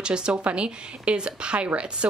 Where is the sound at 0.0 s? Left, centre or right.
Right.